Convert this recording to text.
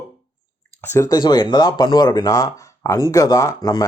சிறுத்தை சிவா என்னதான் பண்ணுவார் அப்படின்னா, அங்கே தான் நம்ம.